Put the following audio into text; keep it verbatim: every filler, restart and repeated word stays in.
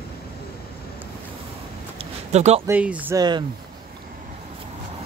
They've got these um,